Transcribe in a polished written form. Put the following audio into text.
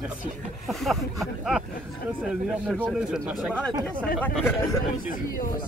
Merci. Ça, c'est la meilleure de la journée, celle-là.